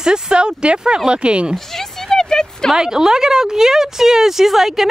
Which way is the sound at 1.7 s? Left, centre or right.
Centre.